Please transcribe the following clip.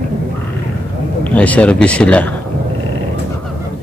May service sila.